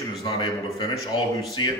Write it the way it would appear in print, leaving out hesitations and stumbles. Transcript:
Is not able to finish. All who see it